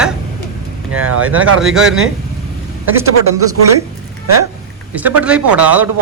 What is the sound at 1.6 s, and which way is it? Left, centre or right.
Speech, centre.